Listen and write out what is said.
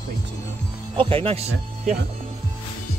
Feet, you know. Okay, nice. Yeah.